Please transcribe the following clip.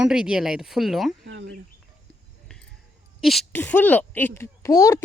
Boundary ಇದೆಯಲ್ಲ, ಇದು full. ಹಾಂ ಮೇಡಮ್. ಇಷ್ಟು ಫುಲ್ಲು, ಇಷ್ಟು ಪೂರ್ತಿ.